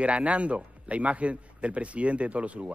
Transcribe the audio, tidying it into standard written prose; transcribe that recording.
Desgranando la imagen del presidente de todos los uruguayos.